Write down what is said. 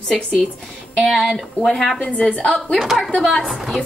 6 seats. And what happens is, oh, we parked the bus. You